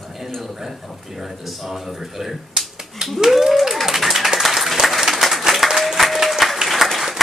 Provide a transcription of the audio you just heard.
Angela Brett helped me write this song over Twitter.